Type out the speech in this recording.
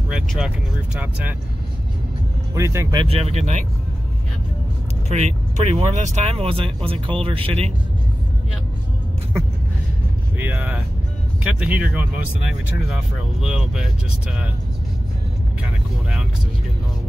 Red truck in the rooftop tent. What do you think, babe? Did you have a good night? Yep. Pretty warm this time. It wasn't cold or shitty. Yep. We kept the heater going most of the night. We turned it off for a little bit just to kind of cool down because it was getting a little